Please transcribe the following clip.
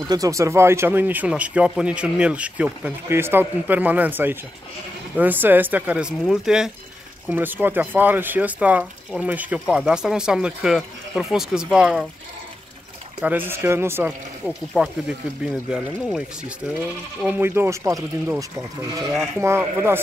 Puteți observa aici, nu e niciuna șchioapă, niciun miel șchiop, pentru că ei stau în permanență aici. Însă astea care sunt multe, cum le scoate afară și ăsta ori mai șchiopat. Dar asta nu înseamnă că au fost câțiva care au zis că nu s-ar ocupa cât de cât bine de ele. Nu există. Omul e 24 din 24 aici. Dar acum vă dați